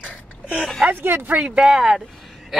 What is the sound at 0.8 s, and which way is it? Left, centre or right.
Speech, right.